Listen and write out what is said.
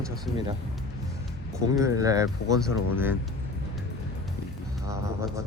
좋습니다. 공휴일날 보건소로 오는 바보 같은.